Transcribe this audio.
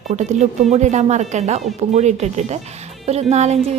കൂട്ടത്തിൽ ഉപ്പും കൂടി ഇടാൻ മറക്കണ്ട. ഉപ്പും കൂടി ഇട്ടിട്ടിട്ട് ഒരു 4-5